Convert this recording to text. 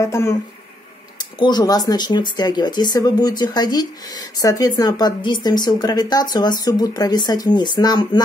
Поэтому кожу вас начнет стягивать. Если вы будете ходить, соответственно, под действием сил гравитации у вас все будет провисать вниз. Нам